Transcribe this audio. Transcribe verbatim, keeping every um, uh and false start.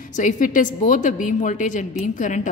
So if it is both the beam voltage and beam current.